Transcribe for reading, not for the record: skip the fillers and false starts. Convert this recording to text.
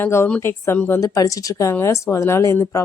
Government எக்ஸாமுக்கு வந்து படிச்சுட்ருக்காங்க. So அதனால் எந்த